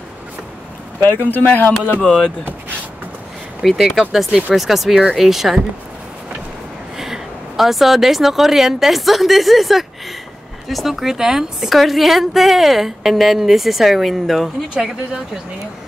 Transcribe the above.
Welcome to my humble abode. We take up the slippers because we are Asian. Also, there's no corriente, so this is our... There's no curtains? Corriente! And then this is our window. Can you check if there's electricity?